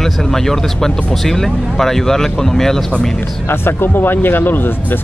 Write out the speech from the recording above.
El mayor descuento posible para ayudar a la economía de las familias. ¿Hasta cómo van llegando los descuentos?